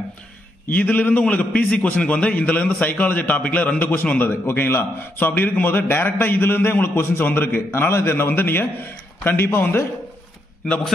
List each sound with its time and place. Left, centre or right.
0.7 s a man's voice: left